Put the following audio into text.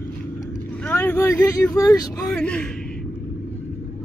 Not if I get you first, partner.